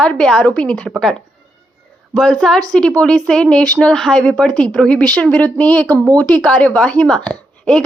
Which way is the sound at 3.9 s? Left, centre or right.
Centre.